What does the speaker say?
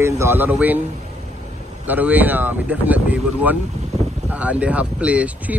Or Lord Wayne, he definitely would won. And they have placed three